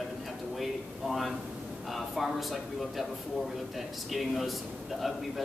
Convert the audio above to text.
I didn't have to wait on farmers like we looked at before. We looked at just getting the ugly